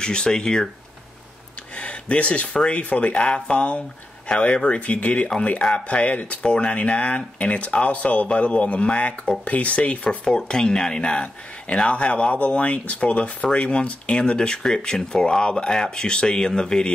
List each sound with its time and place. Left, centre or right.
0.0 s speech: centre
1.8 s speech: left
3.3 s speech: left
5.7 s speech: centre
6.4 s speech: left
10.2 s speech: centre